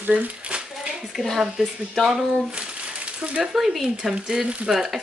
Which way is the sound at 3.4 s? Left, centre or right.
Centre.